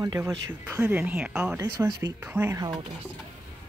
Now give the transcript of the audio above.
Wonder what you put in here. Oh, this must be plant holders.